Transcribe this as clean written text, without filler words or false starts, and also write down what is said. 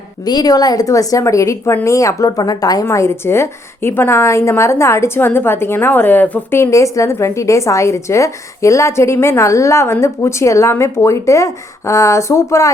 வீடியோலாம் எடுத்து வச்சிட்டேன், பட் எடிட் பண்ணி அப்லோட் பண்ண டைம் ஆயிருச்சு. இப்போ நான் இந்த மருந்தை அடித்து வந்து பார்த்திங்கன்னா ஒரு 15 டேஸ்லேருந்து 20 டேஸ் ஆயிருச்சு. எல்லா செடியுமே நல்லா வந்து பூச்சி எல்லாமே போயிட்டு சூப்பராக.